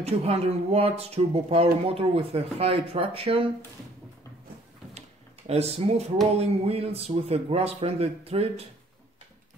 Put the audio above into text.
200 watts turbo power motor with a high traction, a smooth rolling wheels with a grass-friendly tread.